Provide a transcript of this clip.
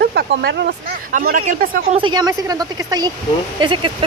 Para comernos. Amor, aquel pescado, ¿cómo se llama ese grandote que está allí? Ese que es